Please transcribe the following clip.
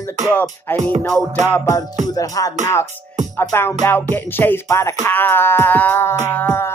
The club. I ain't no dub, I'm through the hard knocks. I found out getting chased by the cops.